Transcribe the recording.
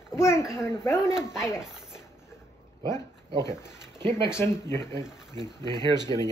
We're in coronavirus. What? Okay. Keep mixing. Your hair's getting